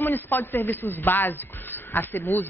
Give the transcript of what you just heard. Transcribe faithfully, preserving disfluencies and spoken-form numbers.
Municipal de Serviços Básicos, a SEMUSB,